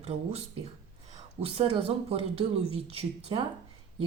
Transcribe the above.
Про успіх – усе разом породило відчуття,